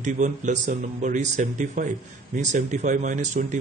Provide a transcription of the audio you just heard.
21 plus a number is 75, means 75 minus 21.